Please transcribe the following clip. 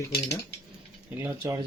করি না। এগুলো হচ্ছে।